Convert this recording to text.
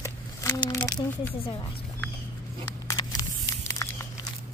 And I think this is our last bag.